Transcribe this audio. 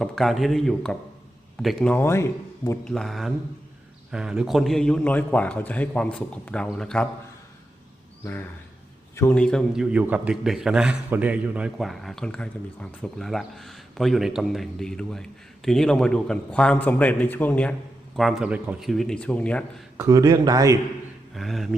กับการที่ได้อยู่กับเด็กน้อย บุตรหลาน หรือคนที่อายุน้อยกว่าเขาจะให้ความสุขกับเรานะครับ นะ ช่วงนี้ก็อยู่กับเด็กๆกันนะ คนที่อายุน้อยกว่าค่อนข้างจะมีความสุขแล้วล่ะ เพราะอยู่ในตำแหน่งดีด้วย ทีนี้เรามาดูกันความสำเร็จในช่วงนี้ความสำเร็จของชีวิตในช่วงนี้คือเรื่องใด มี